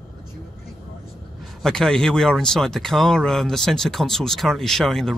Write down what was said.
Okay, here we are inside the car. The center console is currently showing the